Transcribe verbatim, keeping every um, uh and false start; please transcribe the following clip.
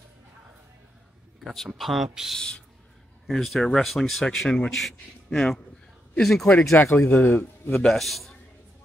Got some pops. Here's their wrestling section, which, you know, isn't quite exactly the, the best.